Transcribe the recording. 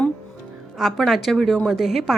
आपण आजच्या व्हिडिओमध्ये हे.